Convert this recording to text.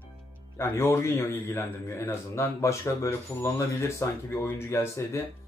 Yani Jorginho ilgilendirmiyor en azından. Başka böyle kullanılabilir sanki bir oyuncu gelseydi.